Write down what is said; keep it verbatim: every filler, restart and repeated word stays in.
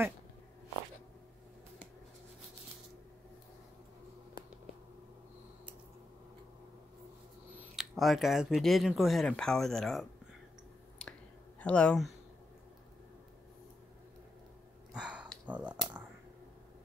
Alright guys, we didn't go ahead and power that up. Hello. Lola.